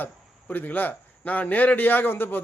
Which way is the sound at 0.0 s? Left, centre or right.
Left.